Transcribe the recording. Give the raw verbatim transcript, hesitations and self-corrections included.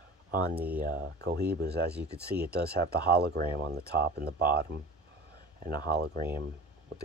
On the uh, Cohibas, as you can see, it does have the hologram on the top and the bottom, and the hologram with the